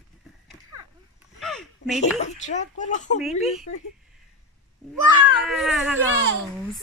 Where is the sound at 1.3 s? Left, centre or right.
Centre.